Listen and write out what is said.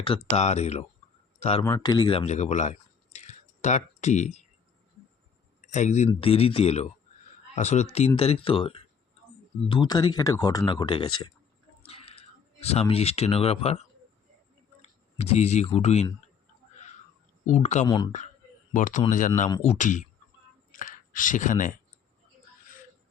একটা তার এলো, তার মানে টেলিগ্রাম যাকে বলা হয়। তারটি একদিন দেরিতে এলো। আসলে 3 তারিখ তো, 2 তারিখ একটা ঘটনা ঘটে গেছে। স্বামীজি স্টেনোগ্রাফার জি জি গুডউইন উডকামন, বর্তমানে যার নাম উটি, সেখানে।